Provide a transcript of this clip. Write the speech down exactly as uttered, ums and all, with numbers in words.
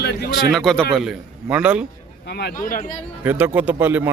చిన్న కొత్తపల్లి మండల్, పెద్ద కొత్తపల్లి.